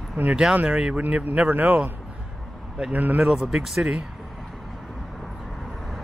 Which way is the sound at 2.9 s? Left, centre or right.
Right.